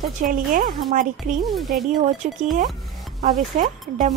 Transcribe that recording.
तो चलिए हमारी क्रीम रेडी हो चुकी है। अब इसे